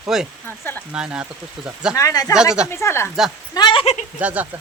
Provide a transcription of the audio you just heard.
होय. हा, चला. नाही नाही, आता तूच तुझा जा. जा. नाही नाही, झाला. जा, जा. कमी झाला. जा. नाही. जा जा जा.